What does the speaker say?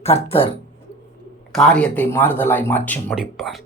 கர்த்தர் காரியத்தை மாறுதலாய் மாற்றி முடிப்பார்.